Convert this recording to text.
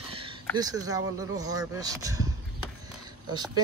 This is our little harvest of spinach.